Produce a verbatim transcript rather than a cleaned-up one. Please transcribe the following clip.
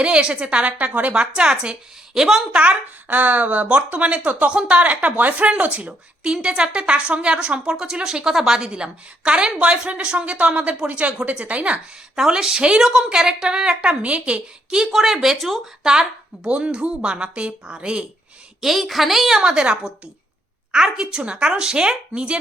এসেছে, তার একটা ঘরে বাচ্চা আছে এবং তার বর্তমানে তো তখন তার একটা বয়ফ্রেন্ডও ছিল, তিনটে চারটে তার সঙ্গে আরও সম্পর্ক ছিল, সেই কথা বাদই দিলাম। কারেন্ট বয়ফ্রেন্ডের সঙ্গে তো আমাদের পরিচয় ঘটেছে, তাই না? তাহলে সেই রকম ক্যারেক্টারের একটা মেয়েকে কি করে বেচু তার বন্ধু বানাতে পারে? এইখানেই আমাদের আপত্তি, আর কিচ্ছু না। কারণ সে নিজের।